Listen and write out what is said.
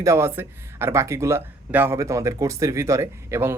দেওয়া আছে, আর বাকিগুলা দেওয়া হবে তোমাদের কোর্সের ভিতরে। এবং